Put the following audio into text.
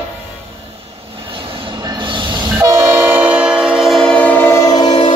(no speech)